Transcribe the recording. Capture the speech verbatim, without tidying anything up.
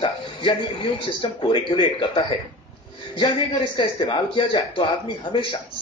यानी immune system को regulate करता है। यानी अगर इसका इस्तेमाल किया जाए तो आदमी हमेशा।